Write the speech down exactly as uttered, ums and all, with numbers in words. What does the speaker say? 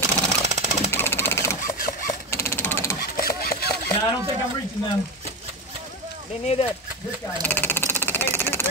Yeah, I don't think I'm reaching them. Me neither. This guy, though.